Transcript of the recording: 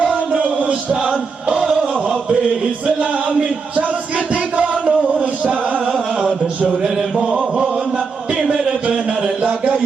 অনুষ্ঠান, ও হবে ইসলামী সাংস্কৃতিক অনুষ্ঠান। সুরের মোহনা টিমের ব্যানার লাগাই।